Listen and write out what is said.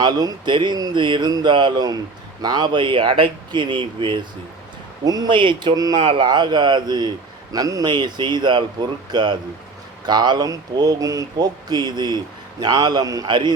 நாளும் தெரிந்து இருந்தாலும் நாவை அடக்கி நீ பேசு. உண்மையை சொன்னால் ஆகாது, நன்மையை செய்தால் பொறுக்காது. காலம் போகும் போக்கு இது, ஞாலம்.